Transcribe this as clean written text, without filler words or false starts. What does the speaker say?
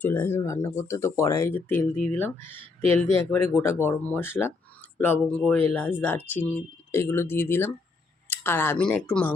চলে আসলাম রান্না করতে। তো কড়াইয়ে যে তেল দিয়ে দিলাম, তেল দিয়ে একেবারে গোটা গরম মশলা, লবঙ্গ, এলাচ, দারচিনি এগুলো দিয়ে দিলাম। আর আমি না একটু মাংস।